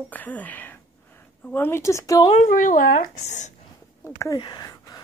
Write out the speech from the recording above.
Okay. Let me just go and relax. Okay.